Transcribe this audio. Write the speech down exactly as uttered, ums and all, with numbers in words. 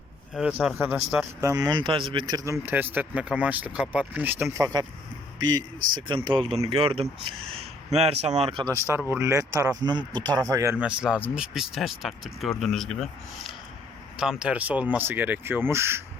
Evet arkadaşlar, ben montaj bitirdim. Test etmek amaçlı kapatmıştım fakat bir sıkıntı olduğunu gördüm. Meğersem arkadaşlar bu led tarafının bu tarafa gelmesi lazımmış. Biz ters taktık gördüğünüz gibi. Tam tersi olması gerekiyormuş.